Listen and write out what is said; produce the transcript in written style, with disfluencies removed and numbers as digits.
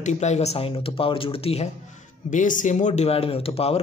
Multiply का sign हो तो पावर जुड़ती है, बेस सेम हो डिवाइड में हो तो पावर।